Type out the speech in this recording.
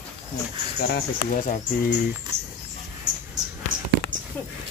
Nah, sekarang ada dua sapi.